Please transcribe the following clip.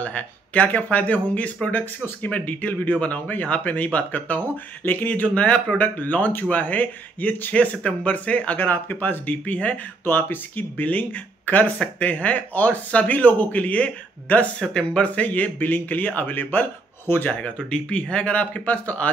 है। क्या क्या फायदे होंगे इस प्रोडक्ट से, उसकी मैं डिटेल वीडियो बनाऊंगा, यहाँ पे नहीं बात करता हूं। लेकिन ये जो नया प्रोडक्ट लॉन्च हुआ है ये 6 सितंबर से अगर आपके पास डीपी है तो आप इसकी बिलिंग कर सकते हैं और सभी लोगों के लिए 10 सितंबर से ये बिलिंग के लिए अवेलेबल हो जाएगा। तो डीपी है अगर आपके पास तो आज।